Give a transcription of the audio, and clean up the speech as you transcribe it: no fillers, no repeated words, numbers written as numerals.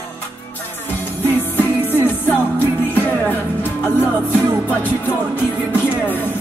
This is up in the air. I love you, but you don't even care.